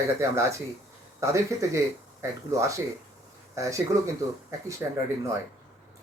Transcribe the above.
জায়গাতে আমরা আছি, তাদের ক্ষেত্রে যে অ্যাডগুলো আসে সেগুলো কিন্তু একই স্ট্যান্ডার্ডের নয়।